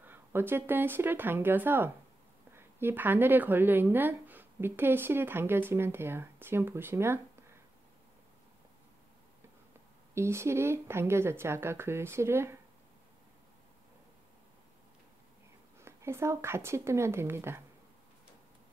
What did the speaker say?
어쨌든 실을 당겨서 이 바늘에 걸려있는 밑에 실이 당겨지면 돼요. 지금 보시면 이 실이 당겨졌죠. 아까 그 실을 해서 같이 뜨면 됩니다.